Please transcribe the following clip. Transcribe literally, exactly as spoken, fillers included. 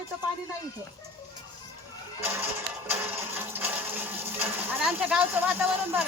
इथं पाणी नाही इथं. आणि आमच्या गावचं वातावरण बघा.